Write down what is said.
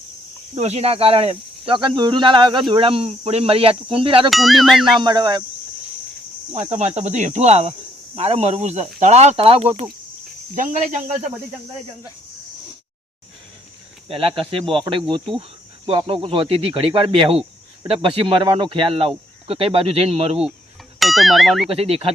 ડોશીના કારણે. તો કન દોરડું ના લાવે કે દોરડામાં પડી મરી જાય. કુંડી રાતો કુંડીમાં ના મળવાય. મારે તો બધું હેઠું આવે. મારે મરવું છે. તળાવ તળાવ ગોતું, જંગલે જંગલ છે બધી, જંગલે જંગલ. પહેલા કશે બોકડે ગોતું, બોકડો સોતીથી ઘડીક વાર બેહું, એટલે પછી મરવાનો ખ્યાલ લાવું કે કઈ બાજુ જઈને મરવું. કઈ તો મરવાનું કશે દેખાતું.